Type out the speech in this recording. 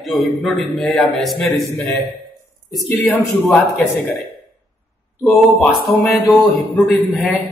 जो हिप्नोटिज्म है या मेस्मेरिज्म है, इसके लिए हम शुरुआत कैसे करें? तो वास्तव में जो हिप्नोटिज्म है